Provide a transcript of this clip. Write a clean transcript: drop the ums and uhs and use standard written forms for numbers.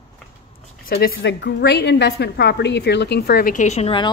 So this is a great investment property if you're looking for a vacation rental.